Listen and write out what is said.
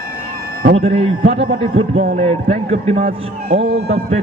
আমাদের এই ফাটাফাটি ফুটবলের thank you much all the.